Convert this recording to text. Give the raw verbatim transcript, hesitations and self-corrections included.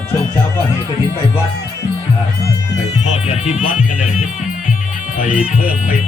ช่วงเช้าก็แห่กฐินไปวัด ไปทอดกันที่วัดกันเลย ไปเพิ่มไป